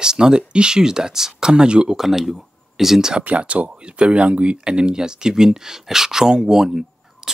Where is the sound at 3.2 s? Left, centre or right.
Right.